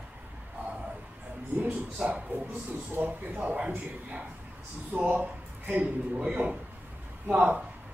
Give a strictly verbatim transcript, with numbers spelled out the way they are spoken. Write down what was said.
啊、呃，民主上，我不是说跟它完全一样，是说可以挪用。那。